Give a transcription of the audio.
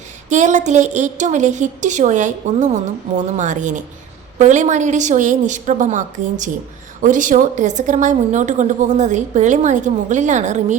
കേരളത്തിലെ ഏറ്റവും വലിയ ഹിറ്റ് ഷോയായി ഒന്നും ഒന്നും മൂന്നും മാറിയേനെ. പേളിമാണിയുടെ ഷോയെ നിഷ്പ്രഭമാക്കുകയും ചെയ്യും. ഒരു ഷോ രസകരമായി മുന്നോട്ട് കൊണ്ടുപോകുന്നതിൽ പേളിമാണിക്ക് മുകളിലാണ് റിമി.